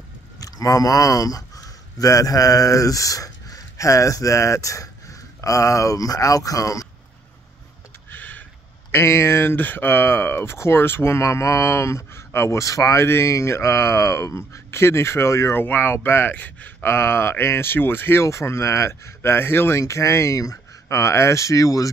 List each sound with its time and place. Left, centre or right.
0.4 s speech: left
8.1 s a sound: left
8.9 s speech: left
13.0 s speech: left
18.2 s speech: left
19.8 s speech: left